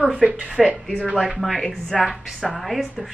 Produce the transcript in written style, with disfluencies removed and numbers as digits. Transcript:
Perfect fit. These are like my exact size. They're